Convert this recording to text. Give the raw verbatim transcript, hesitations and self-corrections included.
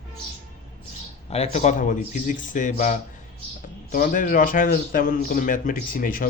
আর একটা কথা বলি, ফিজিক্সে বা তোমাদের রসায়নে তেমন কোনো ম্যাথমেটিক্সই নেই, সব।